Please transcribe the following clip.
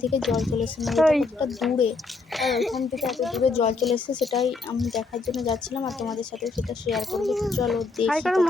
থেকে জল চলে এসেছে, নদীটা কতটা দূরে, আর ওইখান থেকে এত দূরে জল চলে এসেছে, সেটাই আমি দেখার জন্য যাচ্ছিলাম আর তোমাদের সাথেও সেটা শেয়ার করবো। চলো দেখি।